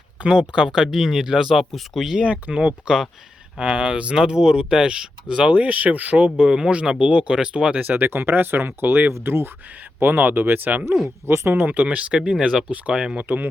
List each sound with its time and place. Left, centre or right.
0.2 s speech: right
0.9 s speech: centre
1.5 s speech: centre
2.2 s speech: right
5.5 s speech: right
7.8 s speech: right
8.0 s speech: right
10.0 s speech: right
11.3 s speech: right
11.6 s speech: right
13.2 s speech: right